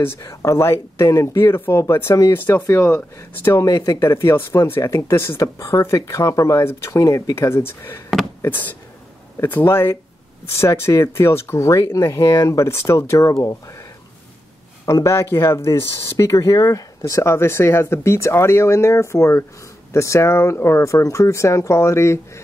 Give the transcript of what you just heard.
Are light, thin, and beautiful, but some of you still may think that it feels flimsy. I think this is the perfect compromise between it because it's light, sexy, it feels great in the hand, but it's still durable. On the back you have this speaker here. This obviously has the Beats audio in there for the sound, or for improved sound quality.